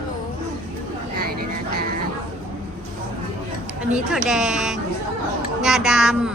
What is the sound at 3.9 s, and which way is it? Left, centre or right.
A woman's voice, centre.